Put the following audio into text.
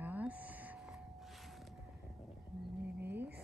Раз. Дивись.